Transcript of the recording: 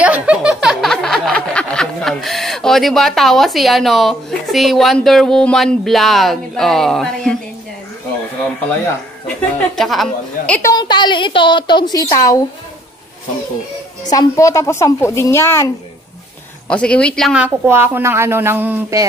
O, di ba tawa si ano, si Wonder Woman Vlog. Oh. Pareha din dyan. Oh, saka ampalaya. Tsaka itong tali ito, itong sitaw. 10. 10 tapos 10 din yan. O sige, wait lang ha, kukuha ako ng ano, ng pera.